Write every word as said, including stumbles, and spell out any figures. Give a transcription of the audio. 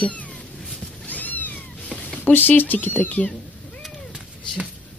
Пушистики такие.